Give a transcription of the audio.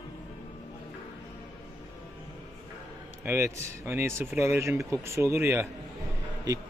Evet, hani sıfır aracın bir kokusu olur ya. İlk